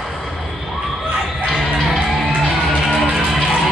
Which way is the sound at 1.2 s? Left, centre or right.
Centre.